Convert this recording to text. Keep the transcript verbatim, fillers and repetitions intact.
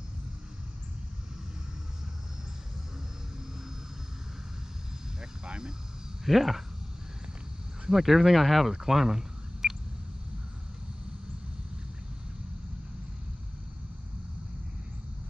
That climbing? Yeah. Seems like everything I have is climbing.